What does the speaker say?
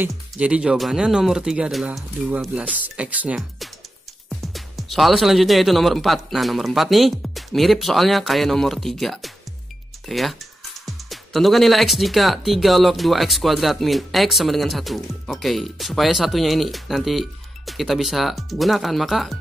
Jadi jawabannya nomor 3 adalah 12X-nya. Soal selanjutnya yaitu nomor 4. Nah, nomor 4 nih mirip soalnya kayak nomor 3. Tuh ya. Tentukan nilai X jika 3 log 2X kuadrat min X sama dengan 1. Oke, supaya satunya ini nanti kita bisa gunakan, maka